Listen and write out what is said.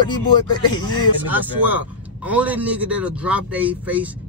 These boys think they is. I swear, only nigga that'll drop their face.